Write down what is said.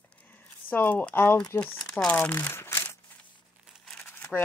So I'll just grab.